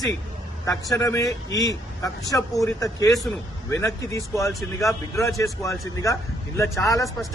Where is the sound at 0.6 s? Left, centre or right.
Centre.